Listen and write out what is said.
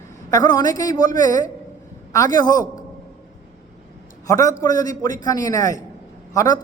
এখন অনেকেই বলবে আগে হোক, হঠাৎ করে যদি পরীক্ষা নিয়ে নেয়, হঠাৎ।